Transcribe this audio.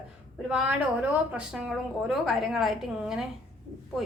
ഒരുപാട് ഓരോ പ്രശ്നങ്ങളും ഓരോ കാര്യങ്ങളായിട്ട് ഇങ്ങനെ പോയി.